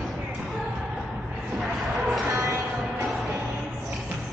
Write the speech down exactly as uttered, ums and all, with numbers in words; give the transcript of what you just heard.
Tying on Wednesdays.